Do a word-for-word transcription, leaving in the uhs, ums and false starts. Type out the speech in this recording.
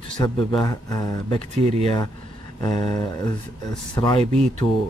تسببه بكتيريا ستريبتو.